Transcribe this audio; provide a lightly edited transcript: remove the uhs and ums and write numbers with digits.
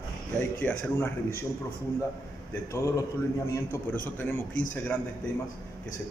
Que hay que hacer una revisión profunda de todos los lineamientos, por eso tenemos 15 grandes temas que se